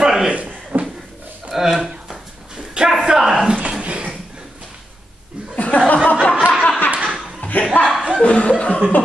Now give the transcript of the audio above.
Front of you. Cat style.